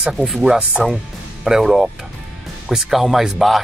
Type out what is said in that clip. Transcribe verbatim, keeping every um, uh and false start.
Configuração para a Europa, com esse carro mais baixo.